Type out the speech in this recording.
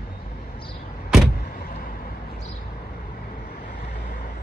(no speech)